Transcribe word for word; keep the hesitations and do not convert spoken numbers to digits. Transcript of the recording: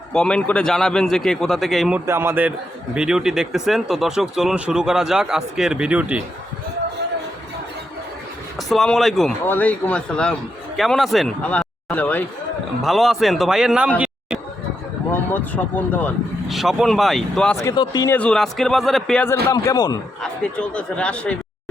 Comment করে জানাবেন যে কে কোথা থেকে এই মুহূর্তে আমাদের ভিডিওটি দেখতেছেন। তো দর্শক, চলুন শুরু করা যাক আজকের ভিডিওটি। আসসালামু আলাইকুম। ওয়ালাইকুম আসসালাম। কেমন আছেন? আলহামদুলিল্লাহ ভাই। ভালো আছেন তো? ভাইয়ের নাম কি? মোহাম্মদ স্বপন দেওয়ান। স্বপন ভাই, তো আজকে তো তিনে জুন, আজকের বাজারে পেঁয়াজের দাম কেমন? আজকে চলতেছে রাজশাহী।